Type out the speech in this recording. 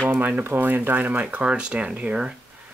My Napoleon Dynamite card stand here.